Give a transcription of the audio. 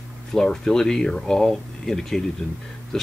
Flower phyllody are all indicated in the